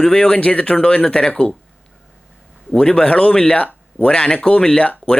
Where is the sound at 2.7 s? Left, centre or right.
Centre.